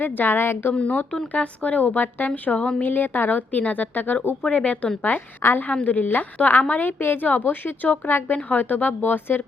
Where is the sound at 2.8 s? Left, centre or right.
Left.